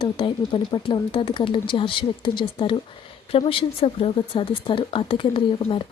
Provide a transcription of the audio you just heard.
అవుతాయి. మీ పని పట్ల ఉన్నతాధికారుల నుంచి హర్ష వ్యక్తం చేస్తారు. ప్రమోషన్స్ పురోగతి సాధిస్తారు. అర్ధకేంద్ర యోగం.